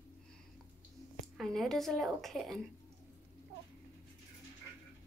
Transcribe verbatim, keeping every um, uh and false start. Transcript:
I know there's a little kitten.